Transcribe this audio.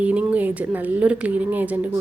നല്ലൊരു cleaning agent.